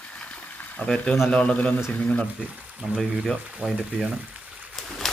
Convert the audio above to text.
അപ്പോൾ ഏറ്റവും നല്ല വെള്ളത്തിലൊന്ന് സ്വിമ്മിങ് നടത്തി നമ്മൾ ഈ video wind up ചെയ്യാണ്.